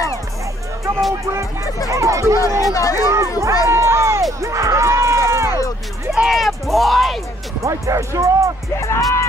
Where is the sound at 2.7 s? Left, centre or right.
Left.